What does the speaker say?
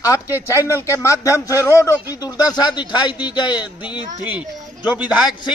आपके चैनल के माध्यम से रोडों की दुर्दशा दिखाई दी थी, जो विधायक।